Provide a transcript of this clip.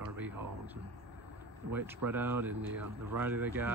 RV hauls and the way it's spread out and the variety they got.